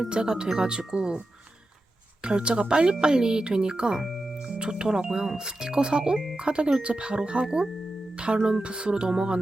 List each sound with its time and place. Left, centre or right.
0.1 s speech: centre
2.2 s speech: right